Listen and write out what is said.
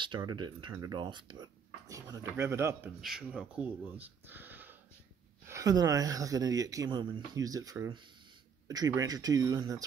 Started it and turned it off, but he wanted to rev it up and show how cool it was. And then I, like an idiot, came home and used it for a tree branch or two, and that's